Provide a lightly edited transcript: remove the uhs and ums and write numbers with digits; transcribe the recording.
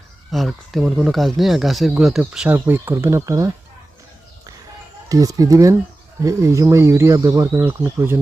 আর তেমন কোনো কাজ নেই। আর গাছের গোড়াতে সার প্রয়োগ করবেন আপনারা, টিএসপি দিবেন। এই সময় ইউরিয়া ব্যবহার করার কোনো প্রয়োজন।